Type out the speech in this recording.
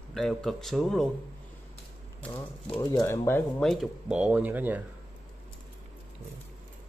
Đeo cực sướng luôn. Đó, bữa giờ em bán cũng mấy chục bộ rồi nha cả nhà.